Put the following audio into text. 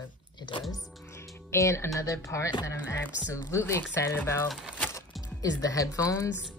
It does. And another part that I'm absolutely excited about is the headphones.